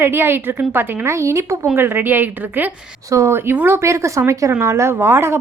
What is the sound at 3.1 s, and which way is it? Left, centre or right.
Speech, right.